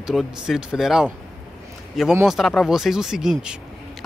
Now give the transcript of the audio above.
Metrô do Distrito Federal. E eu vou mostrar pra vocês o seguinte.